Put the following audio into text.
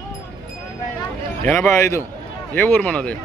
85. ఏ ఊరు మనది?